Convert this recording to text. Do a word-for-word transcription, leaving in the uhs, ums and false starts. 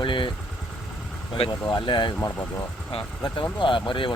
ಕೋಳಿ ಕೊಯ್ಬೋದು, ಅಲ್ಲೇ ಇದು ಮಾಡ್ಬೋದು. ಹಾಂ. ಪ್ರತಿಯೊಂದು ಆ ಮರಿ.